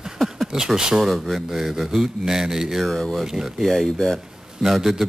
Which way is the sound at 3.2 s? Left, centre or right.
Centre.